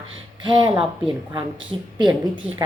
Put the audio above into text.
แค่เราเปลี่ยนความคิดเปลี่ยนวิธีการ